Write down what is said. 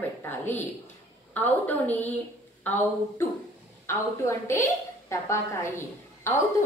పెట్టాలి. ఔతోని out, out అంటే టపాకాయి. ఔతో.